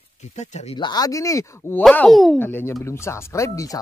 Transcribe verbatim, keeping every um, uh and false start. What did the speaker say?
Kita cari lagi nih. Wow, kalian yang belum subscribe bisa.